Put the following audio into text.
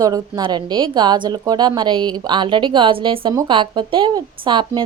తొడుగుతున్నారండి. గాజులు కూడా మరి ఆల్రెడీ గాజులు వేసాము, కాకపోతే సాప్ మీద.